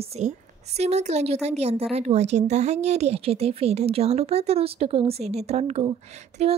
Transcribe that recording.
Simak kelanjutan di antara dua cinta hanya di SCTV dan jangan lupa terus dukung sinetronku. Terima